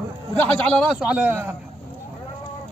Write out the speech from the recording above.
ودحج على راسه على.